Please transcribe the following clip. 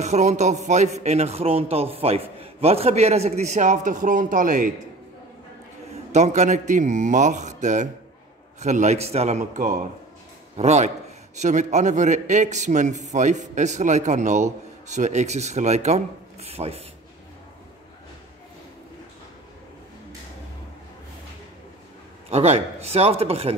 Grondtal 5 en 'n grondtal 5. Wat gebeur as ek dieselfde grondtalle het? Dan kan ek die magte gelykstel aan mekaar. Right. So met ander woorde, x min 5 is gelyk aan 0, so x is gelyk aan 5. Ok, selfde begin.